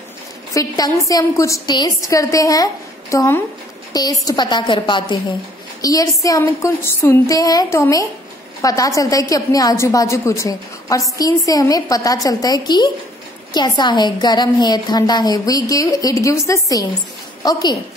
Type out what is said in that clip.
फिर टंग से हम कुछ टेस्ट करते हैं तो हम टेस्ट पता कर पाते हैं। ईयर से हम कुछ सुनते हैं तो हमें पता चलता है कि अपने आजू बाजू कुछ है, और स्किन से हमें पता चलता है कि कैसा है, गर्म है, ठंडा है। It gives the sense. Okay.